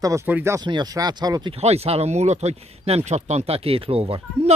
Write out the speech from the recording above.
A sztori, de azt mondja a srác, hallott, hogy hajszálon múlott, hogy nem csattanták két lóval. Na.